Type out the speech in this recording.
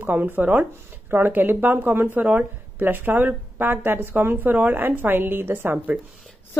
Common for all, Kronokare lip balm common for all, Plush travel pack that is common for all, and finally the sample. So